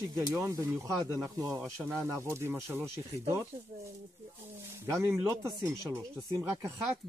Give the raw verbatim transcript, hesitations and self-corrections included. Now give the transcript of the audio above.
היגיון, במיוחד אנחנו השנה נעבוד עם השלוש יחידות. גם אם לא תשים שלוש, תשים רק אחת.